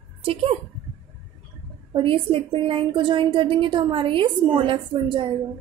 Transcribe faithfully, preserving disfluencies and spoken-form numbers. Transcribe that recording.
ठीक है। और ये स्लीपिंग लाइन को ज्वाइन कर देंगे तो हमारा ये स्मॉल एफ बन जाएगा।